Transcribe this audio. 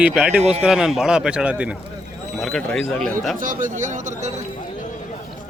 ಈ ಪ್ಯಾಟಿಗೋಸ್ಕರ ನಾನು ಭಾಳ ಅಪೇಕ್ಷೆ ಆಡತ್ತೀನಿ, ಮಾರ್ಕೆಟ್ ರೈಸ್ ಆಗಲಿ ಅಂತ.